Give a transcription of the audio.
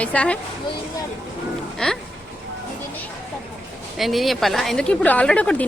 ఐసా high? ఆ? నేను తిని చెప్పాలా? ఎందుకు ఇప్పుడు ఆల్రెడీ ఒకటి.